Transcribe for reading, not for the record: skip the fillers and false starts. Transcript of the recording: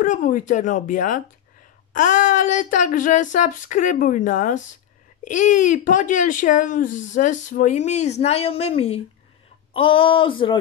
Spróbuj ten obiad, ale także subskrybuj nas i podziel się ze swoimi znajomymi. O.